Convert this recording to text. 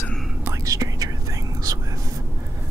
And like Stranger Things with.